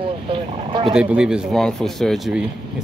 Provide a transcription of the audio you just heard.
But they believe it's wrongful surgery.